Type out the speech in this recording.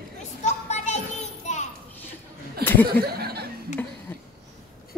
Nu stoppar den ju inte.